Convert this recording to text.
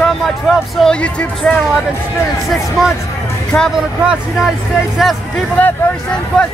On my 12 Soul YouTube channel, I've been spending 6 months traveling across the United States asking people that very same question.